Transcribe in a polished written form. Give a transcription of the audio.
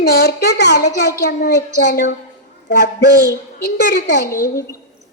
നേരത്തെ തല ചായ്ക്കാന്ന് വെച്ചാലോ? റബ്ബേ, എന്തൊരു തലേവിധി.